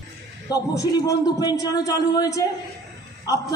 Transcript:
তপশিলি বন্ধু পেনশনও চালু হয়েছে। আপনার।